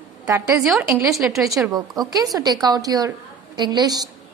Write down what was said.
That is your English literature book. Okay, so take out your English.